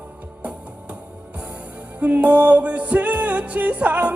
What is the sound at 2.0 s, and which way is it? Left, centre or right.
Music, right.